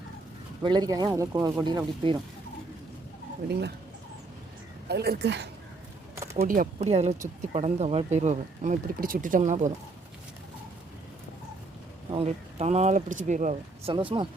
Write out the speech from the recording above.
வெள்ளரிக்காயும் அதில் கொடியில் அப்படி போயிடும். சரிங்களா? அதில் இருக்க கொடி அப்படி அதில் சுற்றி படர்ந்து அவள் போயிடுவாங்க. நம்ம இப்படி பிடிச்சி விட்டுட்டோம்னா போதும், அவங்க தானால் பிடிச்சி போயிடுவாங்க. சந்தோஷமா?